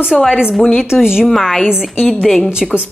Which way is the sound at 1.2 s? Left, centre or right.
Centre.